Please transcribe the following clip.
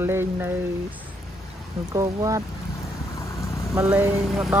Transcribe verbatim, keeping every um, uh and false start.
លេងនៅអង្គរវត្តមកលេងម្ដង។